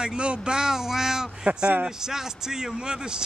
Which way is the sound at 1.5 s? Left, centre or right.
Right.